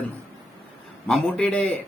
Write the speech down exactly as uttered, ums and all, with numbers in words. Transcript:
മമ്മൂട്ടിയുടെ.